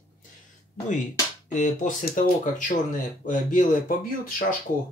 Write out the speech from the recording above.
Ну и после того, как черные, белые побьют шашку,